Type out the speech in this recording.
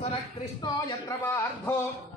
కృష్ణో యత్ర పార్థో.